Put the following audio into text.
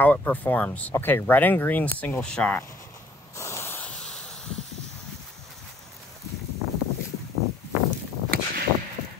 How it performs. Okay, red and green single shot.